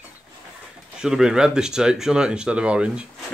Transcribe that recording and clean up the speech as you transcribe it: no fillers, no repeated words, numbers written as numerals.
Should have been red, this tape, shouldn't it, instead of orange?